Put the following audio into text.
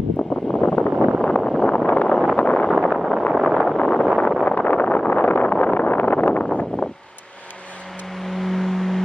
(no speech)